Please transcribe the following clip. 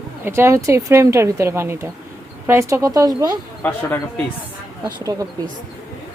এটা হচ্ছে এই ফ্রেমটার ভিতরে পানিটা। প্রাইসটা কত আসবে? 500 টাকা পিস। 500 টাকা পিস।